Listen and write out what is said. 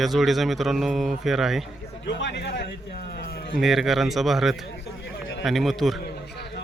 या जोडीचा मित्रांनो फेर आहे, नेरकरांचा भारत आणि मथुर.